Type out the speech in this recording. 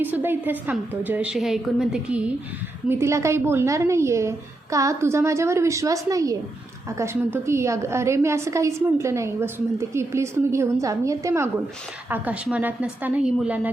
सुद्धा इथेच थांबतो. जयश्री हे ऐकून म्हणते की मी तिला काही बोलणार नाही आहे का? तुझा माझ्यावर विश्वास नाही आहे? आकाश म्हणतो की अरे, मी असं काहीच म्हटलं नाही. वसू म्हणते की प्लीज तुम्ही घेऊन जा, मी येते मागून. आकाश मनात नसतानाही मुलांना.